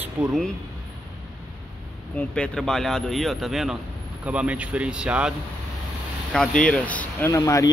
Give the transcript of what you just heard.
Por 1, com o pé trabalhado aí, ó, tá vendo? Acabamento diferenciado. Cadeiras Ana Maria.